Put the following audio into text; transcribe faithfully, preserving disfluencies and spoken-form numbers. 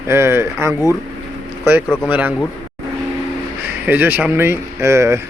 আঙ্গুর, কয়েক রকমের আঙ্গুর। এই যে সামনেই।